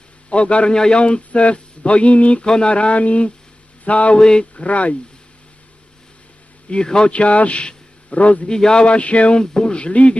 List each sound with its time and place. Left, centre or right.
0.3 s a man's voice: left
2.4 s a man's voice: left
4.2 s speech: left
6.7 s a man's voice: left
8.4 s speech: centre